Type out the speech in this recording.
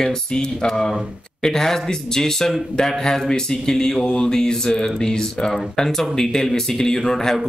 Can see it has this JSON that has basically all these tons of detail. Basically, you don't have to